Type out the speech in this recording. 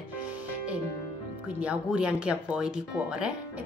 Quindi auguri anche a voi di cuore. E